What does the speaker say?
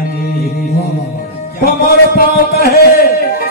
कमर पाँव कहे।